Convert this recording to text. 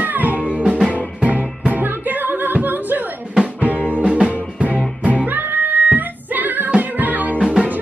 Now get on up onto it. Right, Sally, right.